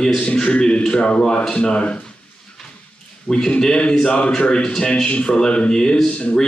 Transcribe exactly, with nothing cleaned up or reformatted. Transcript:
He has contributed to our right to know. We condemn his arbitrary detention for eleven years and